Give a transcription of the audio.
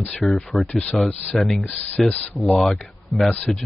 Here referred to, so it's sending syslog messages.